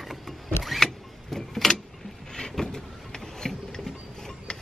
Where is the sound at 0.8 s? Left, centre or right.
Centre.